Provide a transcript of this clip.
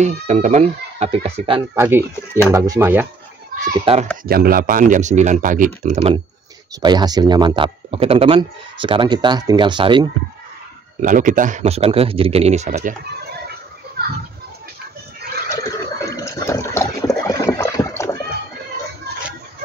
Teman-teman aplikasikan pagi yang bagus mah ya, sekitar jam 8 jam 9 pagi teman-teman, supaya hasilnya mantap. Oke teman-teman, sekarang kita tinggal saring, lalu kita masukkan ke jerigen ini sahabat ya.